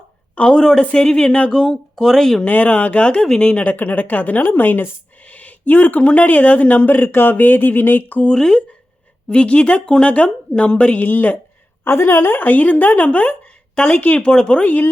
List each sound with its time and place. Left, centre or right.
0.3 s speech: centre
2.4 s speech: left
3.6 s speech: left
5.3 s speech: left
8.2 s speech: centre
11.0 s speech: left
11.9 s a woman's voice: left; by 14.6 s centre
14.6 s speech: left